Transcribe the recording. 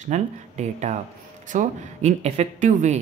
Data. So in effective way.